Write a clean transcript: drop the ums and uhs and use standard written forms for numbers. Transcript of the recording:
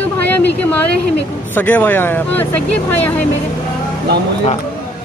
भाइयाँ मिलके मारे हैं मेरे को। सगे भाई आए हैं? हाँ, सगे भाई हैं मेरे। हाँ।